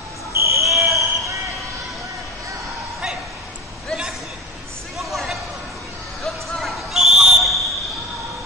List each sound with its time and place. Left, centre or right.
0.4 s fire alarm: right
0.7 s basketball bounce: right
4.9 s a sound: centre
6.2 s basketball bounce: centre